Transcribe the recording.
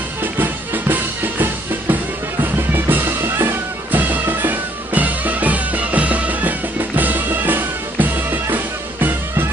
(no speech)